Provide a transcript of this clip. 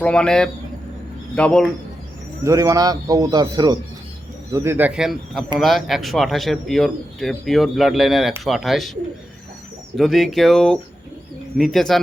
প্রমাণে ডাবল জরিমানা, কবুতর ফেরত। যদি দেখেন আপনারা 128-এর pure pure blood লাইনের 128, যদি কেউ নিতে চান।